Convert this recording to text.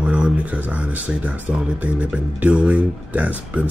On because honestly, that's the only thing they've been doing that's been